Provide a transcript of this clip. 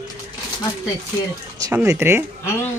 ಮಸ್ತ್ ಐತಿ ಸೀರೆ. ಚಂದ ಐತ್ರಿ.